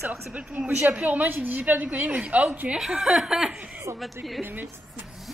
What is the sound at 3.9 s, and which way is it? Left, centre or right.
Speech, right.